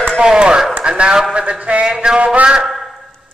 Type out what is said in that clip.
4. And now for the changeover.